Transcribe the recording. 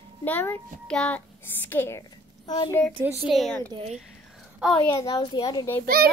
Never got scared. Understand. The other day. Oh yeah, that was the other day. But.